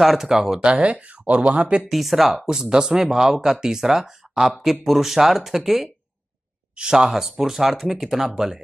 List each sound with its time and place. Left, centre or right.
0.0 s speech: centre
0.7 s speech: right
1.9 s speech: centre